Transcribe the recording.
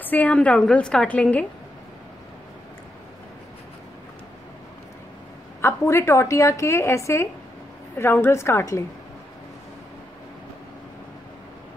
से हम राउंडल्स काट लेंगे। आप पूरे टॉर्टिया के ऐसे राउंडल्स काट लें।